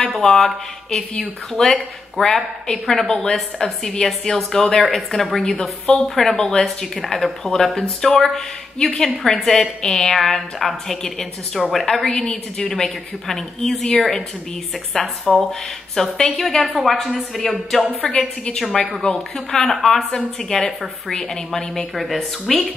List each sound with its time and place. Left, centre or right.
0.2 s a woman's voice: centre
14.9 s a woman's voice: centre
18.1 s a woman's voice: centre
19.1 s a woman's voice: centre